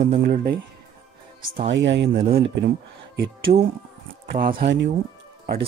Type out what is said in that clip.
ബന്ധങ്ങളുടെ സ്ഥായിയായ നിലനിൽപ്പിനും ഏറ്റവും പ്രാധാന്യവും.